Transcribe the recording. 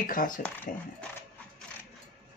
खा सकते हैं।